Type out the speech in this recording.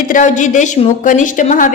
रावजी देशमुख कनिष्ठ.